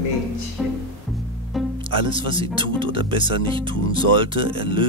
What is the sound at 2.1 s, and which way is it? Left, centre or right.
Speech, centre.